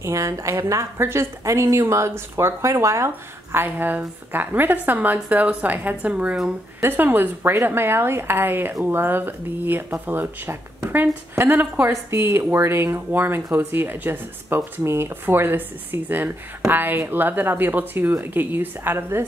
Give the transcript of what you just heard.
And I have not purchased any new mugs for quite a while. I have gotten rid of some mugs though, so I had some room. This one was right up my alley. I love the buffalo check print. And then of course the wording, warm and cozy, just spoke to me for this season. I love that I'll be able to get use out of this.